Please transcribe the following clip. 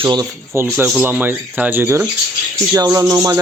Follukları kullanmayı tercih ediyorum. Çünkü yavrular normalde